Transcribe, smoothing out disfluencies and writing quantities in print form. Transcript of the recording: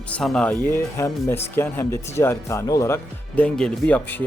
Sanayi hem mesken hem de ticarethane olarak dengeli bir yapıya.